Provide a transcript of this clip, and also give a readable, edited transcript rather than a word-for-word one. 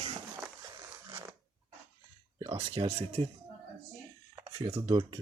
Bir asker seti. Fiyatı 400.